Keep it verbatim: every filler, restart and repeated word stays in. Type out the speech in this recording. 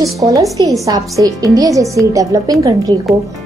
Scholars के हिसाब से इंडिया जैसी डेवलपिंग कंट्री को।